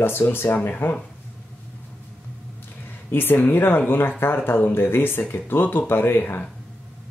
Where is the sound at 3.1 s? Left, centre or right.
Left.